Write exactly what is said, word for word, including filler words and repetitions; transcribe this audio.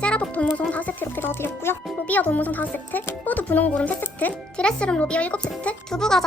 세라복 돌모송 다섯 세트 이렇게 넣어드렸고요. 로비어 돌모송 다섯 세트, 호두 분홍구름 세 세트, 드레스룸 로비어 일곱 세트, 두부과자.